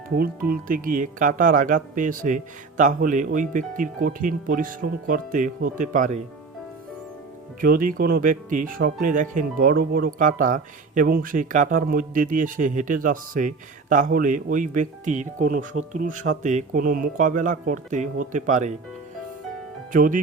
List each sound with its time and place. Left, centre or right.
0.2 s speech: right
7.6 s speech: right
19.9 s speech: right